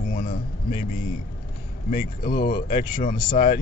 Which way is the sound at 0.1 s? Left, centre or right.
Left.